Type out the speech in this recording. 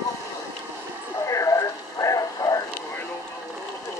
Okay, riders, random start.